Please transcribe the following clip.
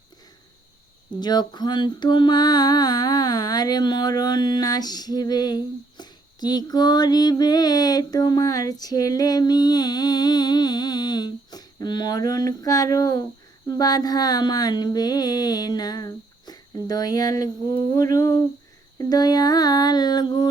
যখন তোমার মরণ আসবে, কি করিবে তোমার ছেলে মেয়ে? মরণ কারো বাধা মানবে না। দয়াল গুরু, দয়াল গুরু।